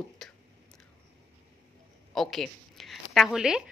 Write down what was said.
ওকে, তাহলে।